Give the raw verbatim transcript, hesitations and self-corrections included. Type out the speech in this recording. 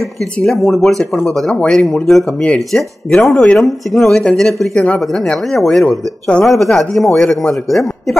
கிட்சிங்கில் மூணு board set பண்ணும்போது பார்த்தீங்கன்னா ஒயரிங் முடிஞ்ச அளவுக்கு கம்மியாயிடுச்சு. கிரவுண்ட் ஒயரும் சிக்னல் ஒயரும் தனித்தனியாக பிரிக்கிறதுனால பார்த்தீங்கன்னா நிறைய ஒயர் வருது. ஸோ அதனால பார்த்தீங்கன்னா அதிகமாக ஒயர் இருக்க மாதிரி இருக்குது. இப்போ.